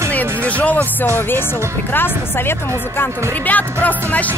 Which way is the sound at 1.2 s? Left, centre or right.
Left.